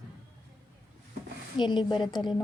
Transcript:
ಎಲ್ಲಿಗೆ ಬರುತ್ತೆ ಅಲ್ಲಿ.